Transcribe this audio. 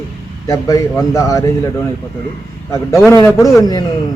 70, 100 ఆ రేంజ్లో డౌన్ అయిపోతుంది. నాకు డౌన్ అయినప్పుడు నేను.